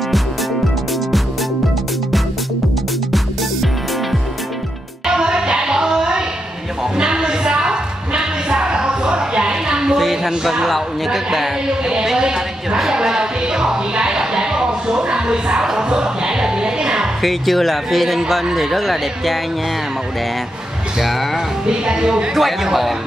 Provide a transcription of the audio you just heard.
Phi Thanh Vân lậu nha các bạn. Khi chưa là Phi Thanh Vân thì rất là đẹp trai nha, màu đẹp. Đó. Hết hồn.